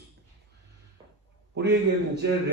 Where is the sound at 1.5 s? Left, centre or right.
Right.